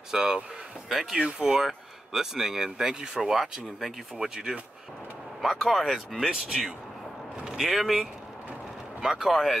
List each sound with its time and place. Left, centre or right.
0.1 s speech: centre
9.2 s speech: centre